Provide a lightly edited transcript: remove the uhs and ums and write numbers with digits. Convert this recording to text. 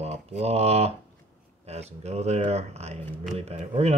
Blah, blah. That doesn't go there. I am really bad at organizing.